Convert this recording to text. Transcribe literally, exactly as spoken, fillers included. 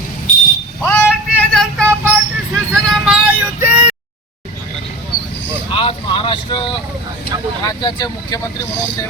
Bharatiya Janata party, Shiv Sena, Mahayuti. आज महाराष्ट्र राज्याचे मुख्यमंत्री म्हणून.